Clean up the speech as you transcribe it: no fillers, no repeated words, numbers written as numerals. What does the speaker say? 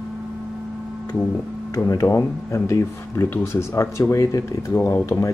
To turn it on, and if Bluetooth is activated, it will